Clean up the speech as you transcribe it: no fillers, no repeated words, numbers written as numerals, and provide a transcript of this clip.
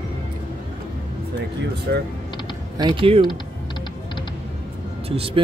Thank you, sir. Thank you. Two spins.